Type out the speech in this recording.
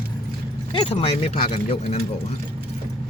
เอ๊ะทำไมไม่พากันยกไอ้นั้นออกวะ?